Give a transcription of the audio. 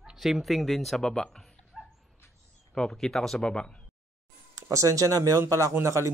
Same thing din sa baba. Ito, pakita ko sa baba. Pasensya na, meron pala akong nakalimutan.